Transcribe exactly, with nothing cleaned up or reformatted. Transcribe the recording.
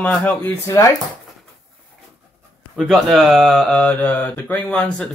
I help you today? We've got the, uh, the, the green ones at the